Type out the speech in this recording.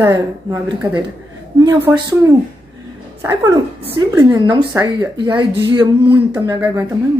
Sério, não é brincadeira. Minha voz sumiu. Sabe quando simplesmente não saía e ardia muito a minha garganta, mas